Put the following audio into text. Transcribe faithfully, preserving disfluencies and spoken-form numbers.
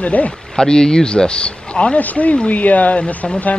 The day. How do you use this? Honestly, we uh, in the summertime.